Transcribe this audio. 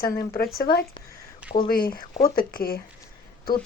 Ним працювати, коли котики тут.